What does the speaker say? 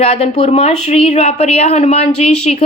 રાધનપુરમાં Shri Rapariya Hanumanji Shikhar.